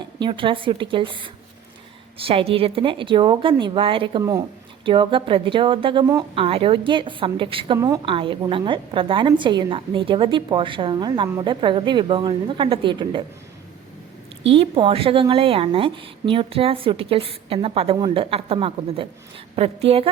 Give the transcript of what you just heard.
Nutraceuticals? ശരീരത്തിന് രോഗനിവാരകമോ രോഗപ്രതിരോധകമോ ആരോഗ്യ സംരക്ഷകമോ ആയ ഗുണങ്ങൾ പ്രദാനം ചെയ്യുന്ന നിരവധി പോഷകങ്ങൾ നമ്മുടെ പ്രകൃതി വിഭവങ്ങളിൽ നിന്ന് കണ്ടെത്തിയിട്ടുണ്ട്. ഈ പോഷകങ്ങളെയാണ് ന്യൂട്രാസ്യൂട്ടിക്കൽസ് എന്ന പദം കൊണ്ട് അർത്ഥമാക്കുന്നത്. പ്രത്യേക